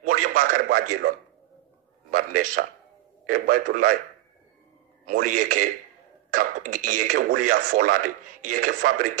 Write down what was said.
Moolu ye Bakary Badjie loŋ. Bari ndeysaan, Baytullahi, moolu ye i ke wuliyaa foolaa ti, i ye i ke fabricator.